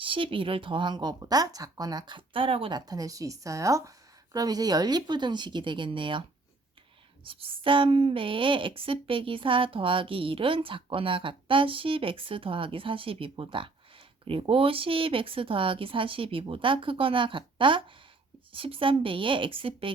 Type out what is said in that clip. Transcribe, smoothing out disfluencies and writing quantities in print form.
12를 더한 것보다 작거나 같다라고 나타낼 수 있어요. 그럼 이제 연립부등식이 되겠네요. 13배의 x 빼기 4 더하기 1은 작거나 같다 10x 더하기 42보다. 그리고 10x 더하기 42보다 크거나 같다 13배의 x 빼기